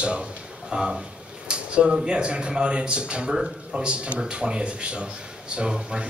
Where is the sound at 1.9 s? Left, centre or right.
Right.